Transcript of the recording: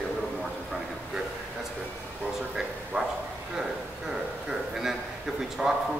A little more in front of him. Good. That's good. Closer. Okay. Watch. Good, good, good. And then if we talk for a